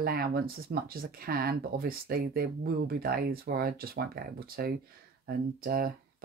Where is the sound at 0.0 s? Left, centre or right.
Right.